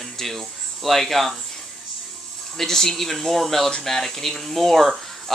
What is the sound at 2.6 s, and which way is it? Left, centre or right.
Speech, centre.